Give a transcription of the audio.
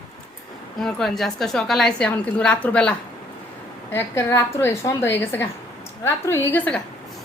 মনে করেন যে আজকে সকালে আইসি, এখন কিন্তু রাত্রবেলা, এক রাত্র সন্ধ্যা হয়ে গেছে গা, রাত্র হয়ে গেছে গা।